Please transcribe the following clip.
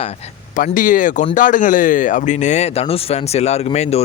பண்டிகையை கொண்டாடுங்களே அப்படின்னு தனுஷ் ஃபேன்ஸ் எல்லாருக்குமே இந்த ஒரு.